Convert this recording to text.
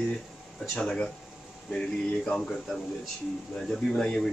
अच्छा लगा, मेरे लिए ये काम करता है, मुझे अच्छी, मैं जब भी बनाई है।